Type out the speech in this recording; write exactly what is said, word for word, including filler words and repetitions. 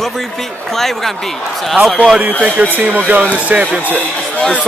Whoever we beat, play, we're gonna beat. So How far do you think your team will go in this championship? This